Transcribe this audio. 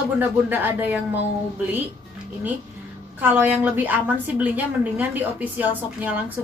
Bunda-bunda ada yang mau beli ini, kalau yang lebih aman sih belinya mendingan di official shopnya langsung.